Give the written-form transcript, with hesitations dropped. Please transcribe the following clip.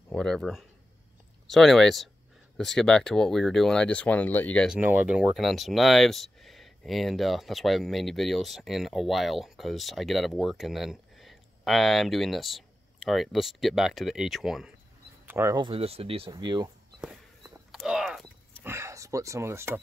Whatever. So anyways, let's get back to what we were doing. I just wanted to let you guys know I've been working on some knives, and that's why I haven't made any videos in a while, because I get out of work and then I'm doing this. All right, let's get back to the H1. All right, hopefully this is a decent view. Split some of this stuff.